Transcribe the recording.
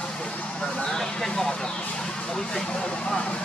ចេញមកអត់?